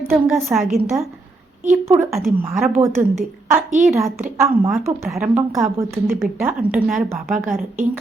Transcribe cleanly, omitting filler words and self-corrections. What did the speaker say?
సాగిందా? ఇప్పుడు అది మారబోతుంది. ఈ రాత్రి ఆ మార్పు ప్రారంభం కాబోతుంది బిడ్డ అంటున్నారు బాబాగారు. ఇంకా.